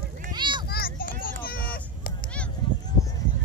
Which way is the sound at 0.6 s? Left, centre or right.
Left.